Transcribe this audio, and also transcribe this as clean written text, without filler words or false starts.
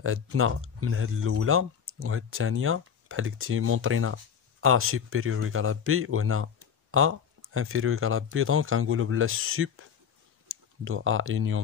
عندنا من هاد الأولى وهاد الثانية، بحال قلتي مونطرينا A supérieur égal B وهنا A inférieur égal B، donc غنقولوا بلا sup de A union.